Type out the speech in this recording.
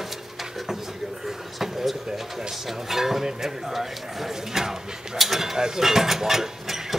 Look at that. It's got a sound hole in it and everything. All right, now this That's water.